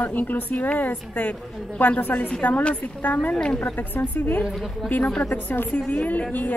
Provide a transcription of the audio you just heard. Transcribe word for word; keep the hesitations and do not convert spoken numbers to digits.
Inclusive, este, cuando solicitamos los dictámenes en Protección Civil, vino Protección Civil y